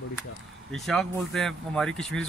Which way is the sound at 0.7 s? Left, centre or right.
Centre.